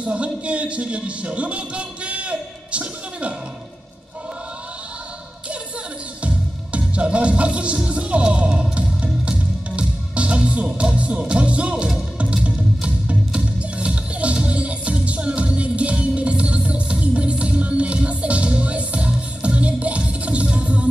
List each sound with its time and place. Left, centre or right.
0.0 s speech: right
6.2 s music: right